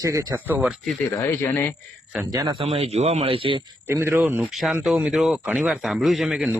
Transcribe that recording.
છે કે 600 વર્ષથી તે રહે છે અને સંધ્યાના સમયે જોવા મળે છે. તે મિત્રો નુકસાન તો મિત્રો ઘણીવાર સાંભળ્યું છે મેં કે.